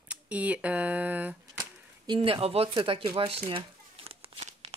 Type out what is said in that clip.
I inne owoce takie właśnie.